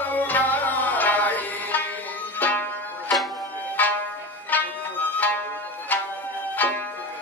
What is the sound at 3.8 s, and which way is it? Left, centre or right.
Music, left.